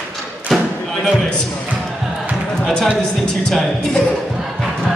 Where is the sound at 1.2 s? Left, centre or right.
Centre.